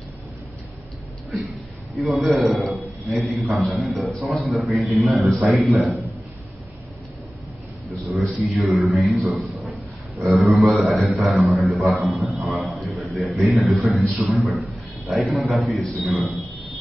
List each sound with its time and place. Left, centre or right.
2.0 s a man's voice: centre
8.1 s a man's voice: centre
14.3 s speech: right
15.0 s a man's voice: centre
16.0 s speech: right